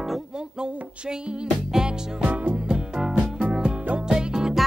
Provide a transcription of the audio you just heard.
Don't want no chain reaction. Don't take it.